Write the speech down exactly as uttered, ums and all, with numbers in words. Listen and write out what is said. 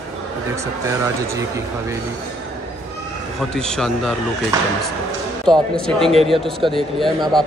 देख सकते हैं राजा जी की हवेली, बहुत ही शानदार लुक एकदम इसका। तो आपने सिटिंग एरिया तो इसका देख लिया है, मैं अब।